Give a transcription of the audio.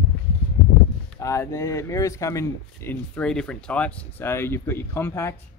The mirrors come in three different types. So you've got your compact,